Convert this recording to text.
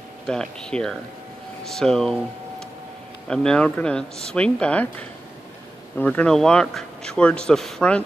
back here. So I'm now going to swing back, and we're going to walk towards the front.